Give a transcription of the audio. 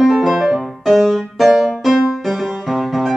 (no speech)